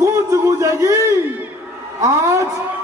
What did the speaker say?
गूंज गूंजेगी। आज।